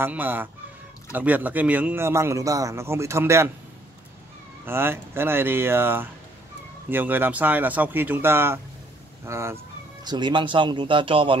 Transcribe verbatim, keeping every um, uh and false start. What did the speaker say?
Mà đặc biệt là cái miếng măng của chúng ta nó không bị thâm đen. Đấy, cái này thì uh, nhiều người làm sai là sau khi chúng ta uh, xử lý măng xong chúng ta cho vào.